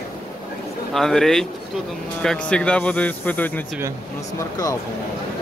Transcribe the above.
Андрей, Кто там как всегда, буду испытывать на тебе. Насморкал, по-моему.